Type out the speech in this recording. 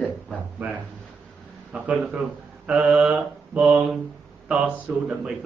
បាទ បាទអរគុណលោកគ្រូ។បងតស៊ូដើម្បី។